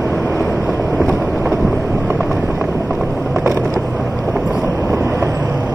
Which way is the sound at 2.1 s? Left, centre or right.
Centre.